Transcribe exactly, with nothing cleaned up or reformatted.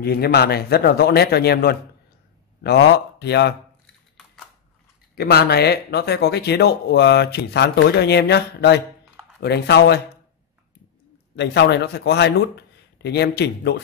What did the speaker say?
Nhìn cái màn này rất là rõ nét cho anh em luôn. Đó thì uh, cái màn này ấy, nó sẽ có cái chế độ uh, chỉnh sáng tối cho anh em nhá. Đây, ở đằng sau đây, đằng sau này nó sẽ có hai nút, thì anh em chỉnh độ.